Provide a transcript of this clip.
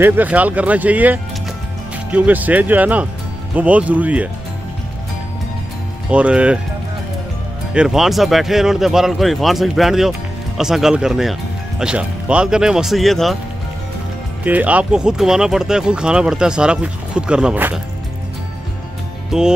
सेहत का ख्याल करना चाहिए, क्योंकि सेहत जो है ना वो बहुत ज़रूरी है। और इरफान साहब बैठे हैं, उन्होंने बहरहाल को इरफान साहब बैठ दियो, असां गल करने हैं। अच्छा, बात करने का मकसद ये था कि आपको ख़ुद कमाना पड़ता है, ख़ुद खाना पड़ता है, सारा कुछ खुद करना पड़ता है। तो।